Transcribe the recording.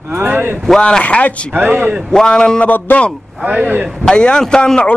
Waana xaaji, waana nabadoon, ayaantaanna.